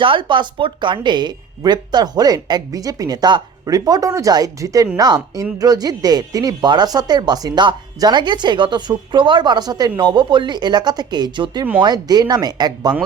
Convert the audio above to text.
জাল পাসপোর্ট কাণ্ডে গ্রেপ্তার হলেন এক বিজেপি নেতা। রিপোর্ট অনুযায়ী ধৃতের নাম ইন্দ্রজিৎ দে, তিনি বারাসাতের বাসিন্দা। জানা গিয়েছে, গত শুক্রবার বারাসাতের নবপল্লী এলাকা থেকে জ্যোতির্ময় দে নামে এক বাংলা